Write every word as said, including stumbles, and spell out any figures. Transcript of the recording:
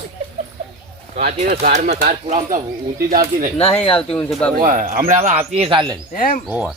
કાચી તો સારમાં સાર પુરામ તો ઊંચી જ આવતી નહીં. નહીં આવતી ઊંચી બાબડી. ઓવે, હમણાં હવે આવતી એ સાર લઈને. એમ. ઓવે.